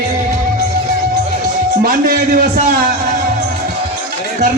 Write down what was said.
ಮೊನ್ನೆಯ ದಿವಸ.